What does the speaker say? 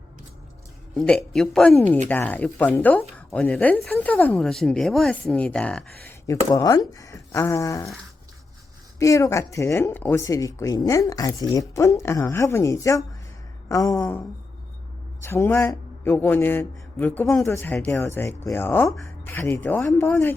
네, 6번입니다. 6번도 오늘은 산토방으로 준비해 보았습니다. 6번, 삐에로 같은 옷을 입고 있는 아주 예쁜 화분이죠. 정말 요거는 물구멍도 잘 되어져 있고요. 다리도 한번.